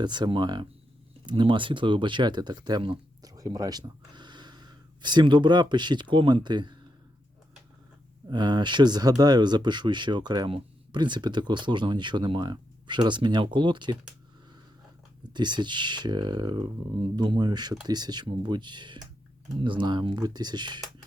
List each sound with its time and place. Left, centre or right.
0.0 s speech: centre
8.3 s speech: centre
15.3 s speech: centre